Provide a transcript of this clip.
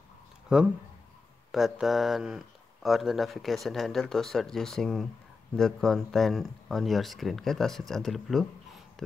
Home button or the navigation handle to search using the content on your screen. Oke, kita switch until blue. To.